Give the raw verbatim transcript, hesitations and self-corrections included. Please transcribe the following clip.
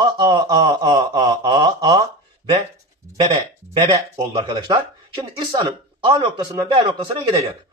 A, A, A, A, A, A ve B, B, B, B oldu arkadaşlar. Şimdi İhsan'ın A noktasından B noktasına gidecek.